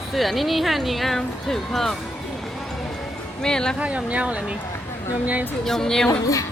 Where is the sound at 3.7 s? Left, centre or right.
Centre.